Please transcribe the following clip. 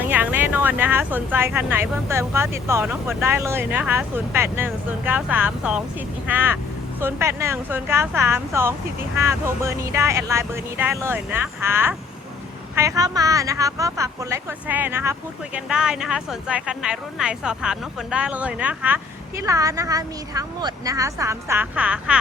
อย่างแน่นอนนะคะ สนใจคันไหนเพิ่มเติมก็ติดต่อน้องฝนได้เลยนะคะ 0810932445 0810932445 โทรเบอร์นี้ได้ add ไลน์เบอร์นี้ได้เลยนะคะ ใครเข้ามานะคะ ก็ฝากกดไลค์กดแชร์นะคะ พูดคุยกันได้นะคะ สนใจคันไหนรุ่นไหนสอบถามน้องฝนได้เลยนะคะ ที่ร้านนะคะมีทั้งหมดนะคะ 3 สาขาค่ะ